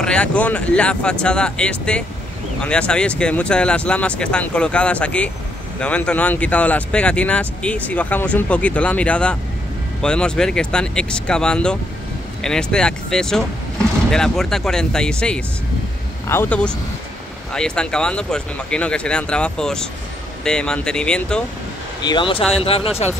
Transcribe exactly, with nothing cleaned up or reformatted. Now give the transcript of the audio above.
Con la fachada este, donde ya sabéis que muchas de las lamas que están colocadas aquí de momento no han quitado las pegatinas, y si bajamos un poquito la mirada podemos ver que están excavando en este acceso de la puerta cuarenta y seis. Autobús. Ahí están cavando, pues me imagino que serán trabajos de mantenimiento. Y vamos a adentrarnos al